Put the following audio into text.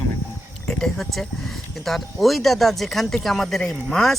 এটাই হচ্ছে। কিন্তু আর ওই দাদা যেখান থেকে আমাদের এই মাছ।